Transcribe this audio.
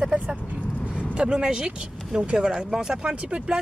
S'appelle ça? Tableau magique. Donc voilà, bon, ça prend un petit peu de place.